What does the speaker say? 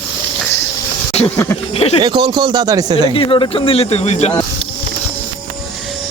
এ খোল খোল তাড়াতাড়ি। কি প্রোটেকশন দিলি তুই বুঝলাম।